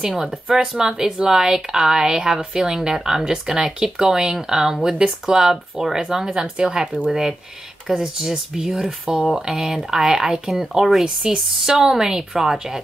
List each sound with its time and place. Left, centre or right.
0.0 s a woman's voice: centre
6.7 s speech: right
7.1 s a woman's voice: centre